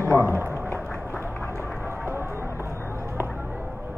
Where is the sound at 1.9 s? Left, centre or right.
Right.